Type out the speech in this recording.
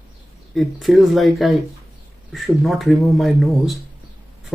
It feels like I should not remove my nose.